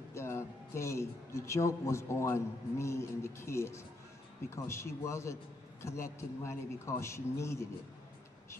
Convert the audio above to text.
The day, the joke was on me and the kids because she wasn't collecting money because she needed it. She